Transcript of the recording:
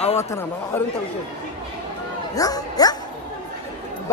Waa tana ma arrinta u sheeg. Ya.